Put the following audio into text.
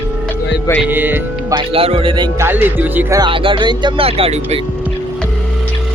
તો એ ભાઈ, પાછલા રોડે રહીને કાઢી લીધું છે ખરા, આગળ રહીને ચમ ના કાઢ્યું ભાઈ?